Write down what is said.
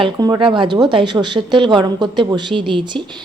চাল কুমড়োটা ভাজবো, তাই সর্ষের তেল গরম করতে বসিয়ে দিয়েছি।